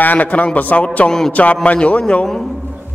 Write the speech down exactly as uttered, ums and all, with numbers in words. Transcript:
នៅក្នុងប្រសោតចុងចប់មិញអូញោម។